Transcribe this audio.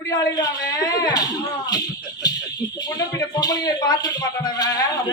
இப்படி அழுகிறான்? முன்ன பின்ன பொம்பளைங்களை பார்த்துருக்க மாட்டான் அவன்.